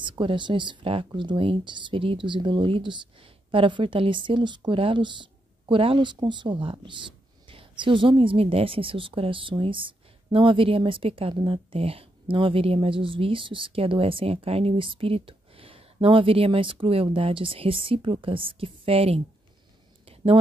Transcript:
Corações fracos, doentes, feridos e doloridos, para fortalecê-los, curá-los, consolá-los. Se os homens me dessem seus corações, não haveria mais pecado na terra, não haveria mais os vícios que adoecem a carne e o espírito, não haveria mais crueldades recíprocas que ferem, não.